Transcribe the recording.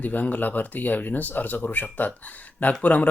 दिव्यांग लाभार्थी या योजनेस अर्ज करू शकतात. नागपूर.